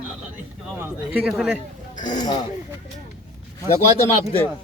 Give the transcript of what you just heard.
ঠিক আছে লে। হ্যাঁ, কয়তে মাপ দে।